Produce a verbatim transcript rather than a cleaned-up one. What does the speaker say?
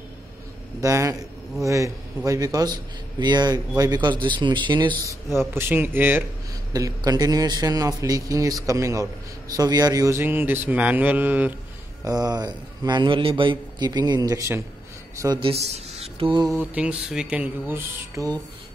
Then why, why because we are why because this machine is uh, pushing air, the continuation of leaking is coming out. So we are using this manual uh, manually by keeping injection. So these two things we can use to.